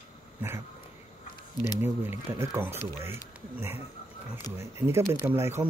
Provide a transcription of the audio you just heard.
นะครับ Daniel Wellington กล่องสวยนะฮะกล่องสวย อันนี้ก็เป็นกำไลข้อ